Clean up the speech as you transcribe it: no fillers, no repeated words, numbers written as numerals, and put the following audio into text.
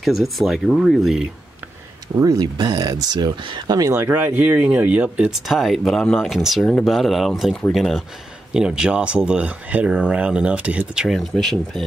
Because it's like really, really bad. So, I mean, like right here, you know, yep, it's tight, but I'm not concerned about it. I don't think we're gonna, you know, jostle the header around enough to hit the transmission pin.